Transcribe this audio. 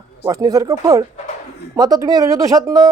वासनेसारखं फळ. मग आता तुम्ही रजोदोषातनं.